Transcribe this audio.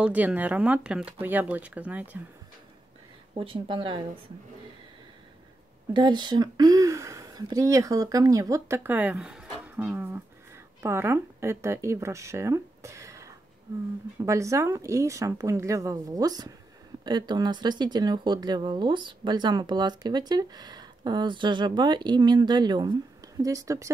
Обалденный аромат, прям такое яблочко, знаете. Очень понравился. Дальше приехала ко мне вот такая пара. Это Ив Роше. Бальзам и шампунь для волос. Это у нас растительный уход для волос. Бальзам-ополаскиватель с жожоба и миндалем. Здесь 150.